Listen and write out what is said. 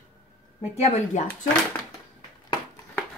Mettiamo il ghiaccio.